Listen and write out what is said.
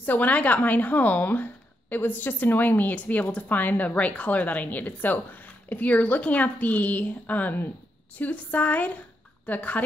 So when I got mine home, it was just annoying me to be able to find the right color that I needed. So if you're looking at the tooth side, the